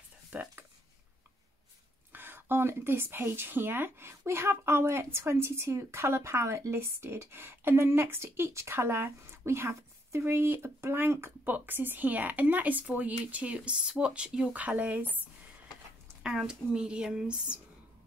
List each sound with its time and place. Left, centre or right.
0.3 s a sound: right
2.1 s a woman's voice: right
16.2 s speech: centre